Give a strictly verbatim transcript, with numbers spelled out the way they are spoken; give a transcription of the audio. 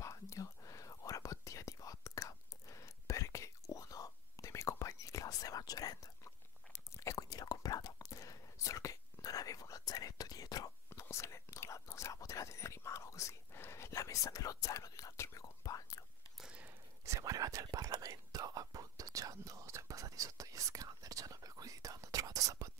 Compagno una bottiglia di vodka perché uno dei miei compagni di classe è maggiorenne e quindi l'ho comprata, solo che non avevo uno zainetto dietro, non se, le, non la, non se la poteva tenere in mano così, l'ha messa nello zaino di un altro mio compagno. Siamo arrivati al Parlamento, appunto ci hanno, siamo passati sotto gli scanner, ci hanno perquisito, hanno trovato questa bottiglia.